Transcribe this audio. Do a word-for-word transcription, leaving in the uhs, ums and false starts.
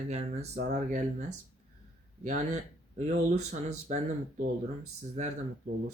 Gelmez, zarar gelmez. Yani üye olursanız ben de mutlu olurum. Sizler de mutlu olursunuz.